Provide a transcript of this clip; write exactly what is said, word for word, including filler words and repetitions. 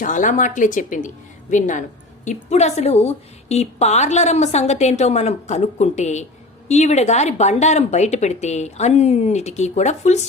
చాలా మాటలే చెప్పింది, విన్నాను. ఇప్పుడు అసలు ఈ పార్లరమ్మ సంగతి ఏంటో మనం కనుక్కుంటే, ఈవిడ గారి బండారం బయట పెడితే అన్నిటికీ కూడా ఫుల్.